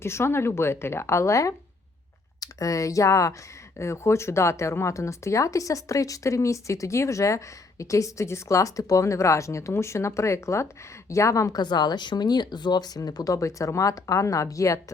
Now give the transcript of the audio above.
Що на любителя. Але я хочу дати аромату настоятися з 3-4 місяці, і тоді вже якесь тоді скласти повне враження. Тому що, наприклад, я вам казала, що мені зовсім не подобається аромат Анна Аб'єт.